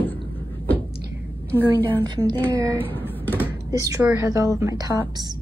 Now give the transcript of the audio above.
And going down from there, this drawer has all of my tops.